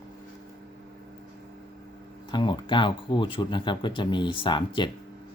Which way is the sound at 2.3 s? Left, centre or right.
Centre.